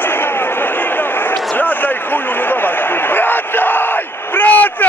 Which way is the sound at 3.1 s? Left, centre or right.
Left.